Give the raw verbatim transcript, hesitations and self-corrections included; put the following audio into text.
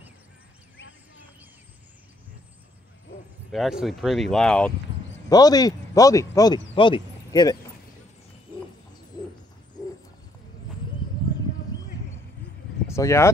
They're actually pretty loud. Bodie, Bodie, Bodie, Bodie, give it. So yeah, I